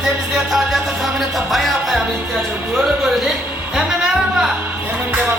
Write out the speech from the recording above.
Temizliğe, tadilata, tamirata bayağı bayağı bir ihtiyacı var. Böyle böyle değil. Emmi merhaba. Emmim de bak.